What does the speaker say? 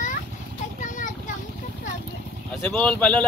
असे बोल पहिला.